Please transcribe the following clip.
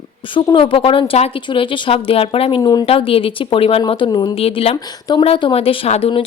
শুকনো উপকরণ যা কিছু রয়েছে সব দেওয়ার পরে আমি নুনটাও দিয়ে দিচ্ছি, পরিমাণ মতো নুন দিয়ে দিলাম। তোমরাও তোমাদের স্বাদ অনুযায়ী।